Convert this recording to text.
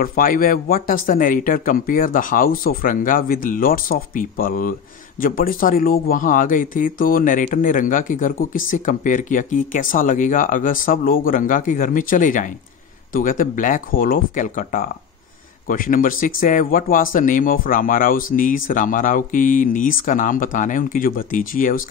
5 है, what does the narrator compare the house of Ranga with lots of people. जब बड़े सारे लोग वहां आ गए थे तो नरेटर ने रंगा के घर को किससे कंपेयर किया कि कैसा लगेगा अगर सब लोग रंगा के घर में चले जाएं, तो कहते हैं black hole of Calcutta. Question number 6 है, what was the name of Rama Rao's niece. Rama Rao की नीस का नाम बताना है, उनकी जो भतीजी है उसका।